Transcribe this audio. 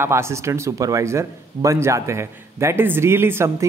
आप assistant supervisor बन जाते हैं। That is really something.